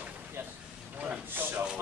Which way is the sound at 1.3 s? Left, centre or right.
Right.